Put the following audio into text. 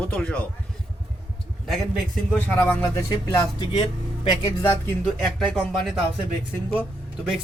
বোতল সহ। দেখেন বেক্সিমকো সারা বাংলাদেশে প্লাস্টিকের প্যাকেট জাত কিন্তু একটাই কোম্পানি, তা হচ্ছে বেক্সিমকো। তো।